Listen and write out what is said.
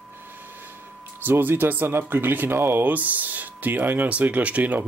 So sieht das dann abgeglichen aus. Die Eingangsregler stehen auch